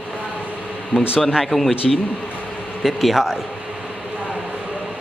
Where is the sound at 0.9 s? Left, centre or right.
Left.